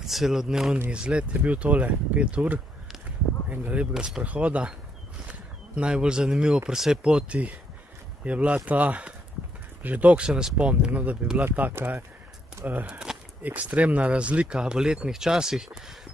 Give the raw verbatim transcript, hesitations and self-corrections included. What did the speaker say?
Celodnevni izlet je bil tole, pet ur enega lepega sprehoda. Najbolj zanimivo pri vsej poti je bila ta, že dolgo se ne spomnim, no, da bi bila taka eh, ekstremna razlika v letnih časih.